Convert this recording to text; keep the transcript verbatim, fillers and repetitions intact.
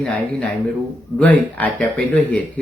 ไหนที่ไหนไม่รู้ด้วยอาจจะเป็นด้วยเหตุที่